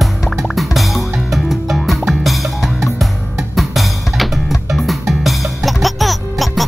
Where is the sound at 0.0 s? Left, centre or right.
Centre.